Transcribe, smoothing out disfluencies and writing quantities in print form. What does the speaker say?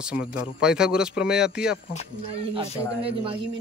समझदार हो। पाइथागोरस प्रमेय आती है आपको? नहीं, तो मेरे दिमाग ही में।